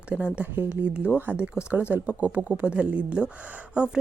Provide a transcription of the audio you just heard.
ಅಂತ ಹೇಳಿದ್ಲು. ಅದಕ್ಕೋಸ್ಕರ ಸ್ವಲ್ಪ ಕೋಪ ಕೋಪದಲ್ಲಿದ್ಲು.